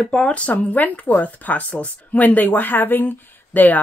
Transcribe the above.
I bought some Wentworth puzzles when they were having their